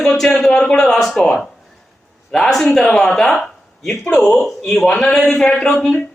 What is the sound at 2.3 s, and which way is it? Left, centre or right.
Speech, centre.